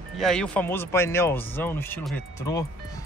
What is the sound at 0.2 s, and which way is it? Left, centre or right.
Speech, centre.